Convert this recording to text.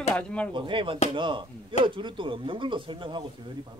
하지 말고. 선생님한테는 여 주류돈 없는 걸로 설명하고 저리 바로.